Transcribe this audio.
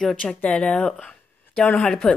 Go check that out. Don't know how to put